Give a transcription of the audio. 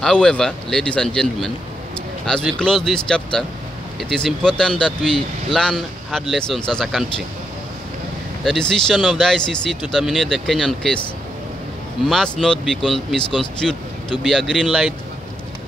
However, ladies and gentlemen, as we close this chapter, it is important that we learn hard lessons as a country. The decision of the ICC to terminate the Kenyan case must not be misconstrued to be a green light.